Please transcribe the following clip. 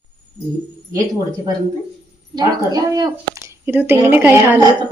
ಏತ್ ಕೊಡ್ತಿ ಬಂದು. ಇದು ತೆಂಗಿನಕಾಯಿ ಹಾಲು.